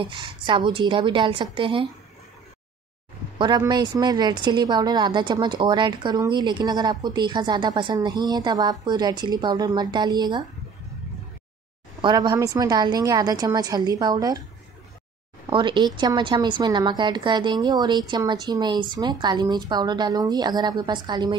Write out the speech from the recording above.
साबुत जीरा भी डाल सकते हैं। और अब मैं इसमें red chilli powder आधा चम्मच और ऐड करूँगी, लेकिन अगर आपको तीखा ज़्यादा पसंद नहीं है तब आप red chilli powder मत डालिएगा। और अब हम इसमें डाल देंगे आधा चम्मच हल्दी पाउडर और 1 चम्मच हम इसमें नमक ऐड कर देंगे और 1 चम्मच ही मैं इसमें काली मिर्च पाउडर डालूंगी। अगर आपके पास काली मिर्च